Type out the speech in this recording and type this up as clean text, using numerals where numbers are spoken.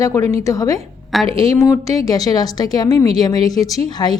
করে নিতে হবে। আর এই মুহূর্তে গ্যাসের আঁচটাকে আমি মিডিয়ামে রেখেছি, হাই।